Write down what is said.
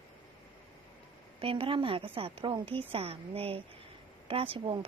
เป็นพระมหากษัตริย์พระองค์ที่ 3 ใน ราชวงศ์